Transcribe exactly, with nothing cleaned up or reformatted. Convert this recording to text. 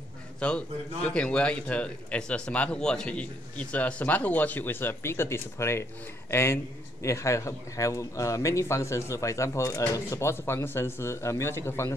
So you can wear it uh, as a smartwatch. It's a smartwatch with a big display, and it have, have uh, many functions. For example, uh, sports functions, uh, music functions.